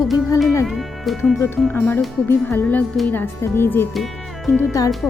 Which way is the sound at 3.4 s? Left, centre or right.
Left.